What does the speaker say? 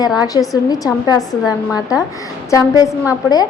రాక్షసుడిని చంపేస్తుంది అనమాట. చంపేసినప్పుడే.